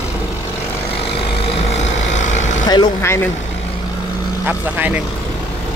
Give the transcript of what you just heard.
ไทยลงไฮหนึ่ง อัพสไฮหนึ่ง